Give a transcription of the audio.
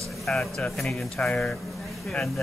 At Canadian Tire, and.